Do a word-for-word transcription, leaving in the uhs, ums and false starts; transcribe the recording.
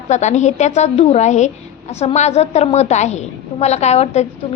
आणि हे त्याचाच धूर आहे असं माझं तर मत आहे. तुम्हाला काय वाटतं ते तुम्ही.